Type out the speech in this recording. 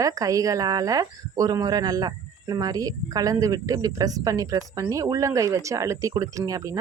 கைகளால் ஒரு முறை நல்லா இந்த மாதிரி கலந்து விட்டு இப்படி ப்ரெஸ் பண்ணி ப்ரெஸ் பண்ணி உள்ளங்கை வச்சு அழுத்தி கொடுத்தீங்க அப்படின்னா.